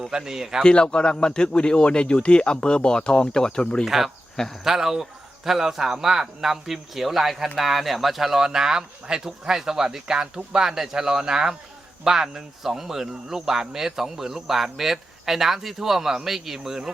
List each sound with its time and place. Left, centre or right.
0.1 s speech: centre
0.6 s a man's voice: left
3.8 s speech: centre